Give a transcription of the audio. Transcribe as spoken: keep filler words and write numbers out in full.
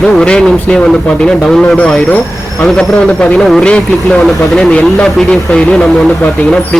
ஒரே நிமிஷத்துலேயே வந்து பார்த்தீங்கன்னா டவுன்லோடும் ஆயிரும். அதுக்கப்புறம் வந்து பார்த்தீங்கன்னா ஒரே கிளிக்கில் வந்து பார்த்தீங்கன்னா இந்த எல்லா பிடிஎஃப் ஃபைலையும் நம்ம வந்து பார்த்தீங்கன்னா.